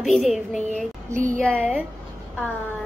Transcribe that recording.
अभिदेव ने ये लिया है।